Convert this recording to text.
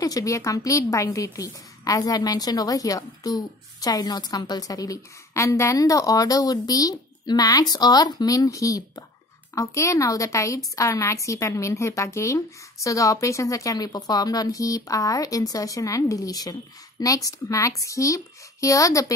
It should be a complete binary tree, as I had mentioned over here, two child nodes compulsorily. And then the order would be max or min heap. Okay, now the types are max heap and min heap again. So the operations that can be performed on heap are insertion and deletion. Next, max heap. Here the